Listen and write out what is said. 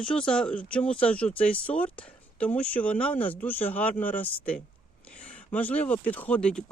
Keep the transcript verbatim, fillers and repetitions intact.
Чому саджу цей сорт? Тому що вона у нас дуже гарно росте. Можливо, підходить.